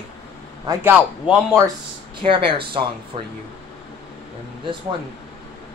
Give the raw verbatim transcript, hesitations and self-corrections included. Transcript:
I got one more Care Bear song for you. And this one.